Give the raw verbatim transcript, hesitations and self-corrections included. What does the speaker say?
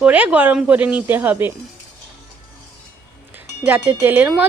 করে গরম করে নিতে হবে, যাতে তেলের মধ্যে।